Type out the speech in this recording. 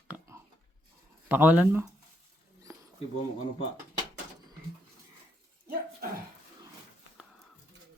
Pakawalan mo. Ibo mo ano pa.